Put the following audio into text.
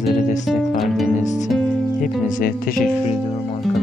Bizlere destek verdiğiniz için hepinize teşekkür ediyorum arkadaşlar.